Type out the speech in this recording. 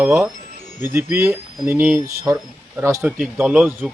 O BJP nini rajnoitik dolo.